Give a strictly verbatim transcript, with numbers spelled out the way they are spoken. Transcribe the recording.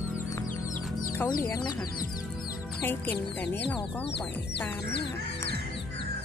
เขาเลี้ยงนะคะ ให้กินแต่นี้เราก็ปล่อยตามเนี่ยค่ะ